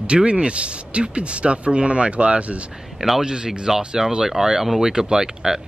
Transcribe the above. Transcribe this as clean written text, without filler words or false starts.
Doing this stupid stuff for one of my classes, and I was just exhausted. I was like, all right, I'm gonna wake up like at